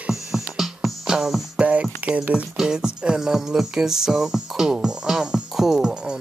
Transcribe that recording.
I'm back in this bitch and I'm looking so cool. I'm cool on.